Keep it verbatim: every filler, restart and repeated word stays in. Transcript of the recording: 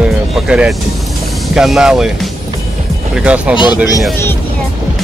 Покорять каналы прекрасного города Венеции.